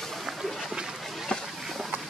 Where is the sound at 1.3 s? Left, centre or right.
Left.